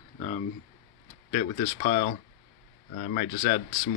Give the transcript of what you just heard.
bit with this pile. I might just add some